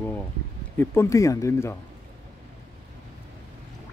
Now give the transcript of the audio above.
이 펌핑이 안 됩니다.